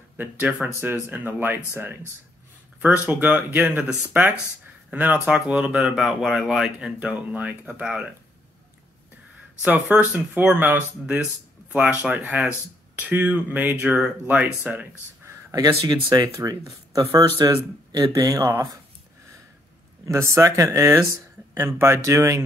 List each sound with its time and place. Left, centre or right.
0.2 s speech: right
5.3 s speech: centre
7.0 s speech: right
9.7 s speech: right
15.5 s speech: right
16.3 s speech: right
17.4 s speech: right
17.9 s speech: right
20.1 s speech: right
20.8 s speech: right